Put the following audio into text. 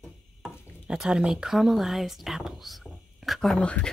That's how to make caramelized apples.